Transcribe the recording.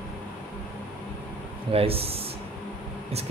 Guys. इसके।